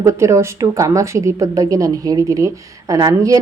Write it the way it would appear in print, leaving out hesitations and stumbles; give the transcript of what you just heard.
ಗೊತ್ತಿರೋಷ್ಟು ಕಾಮಾಕ್ಷಿ ದೀಪದ ಬಗ್ಗೆ ನಾನು ಹೇಳಿದ್ದೀನಿ. ನನಗೆ.